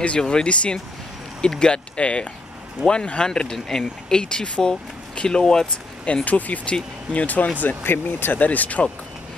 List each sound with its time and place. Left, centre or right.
0.0 s speech: centre
6.2 s speech: left
7.6 s speech: left